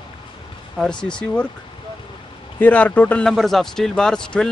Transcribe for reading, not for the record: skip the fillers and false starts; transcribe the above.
RCC work. Here are total numbers of steel bars, 12.